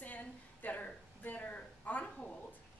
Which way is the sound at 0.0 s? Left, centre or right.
Left.